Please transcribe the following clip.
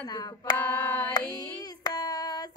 दुख पाई।